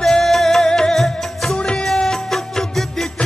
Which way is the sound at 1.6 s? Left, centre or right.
Centre.